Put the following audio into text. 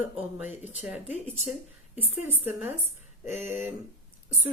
Olmayı içerdiği için ister istemez.